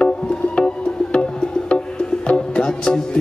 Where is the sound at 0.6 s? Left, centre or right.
Left.